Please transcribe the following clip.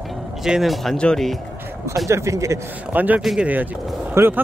이제는 관절 핑계 돼야지. 그리고.